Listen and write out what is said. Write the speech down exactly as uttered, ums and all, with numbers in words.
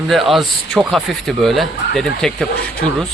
Az, çok hafifti böyle. Dedim tek tek uçururuz.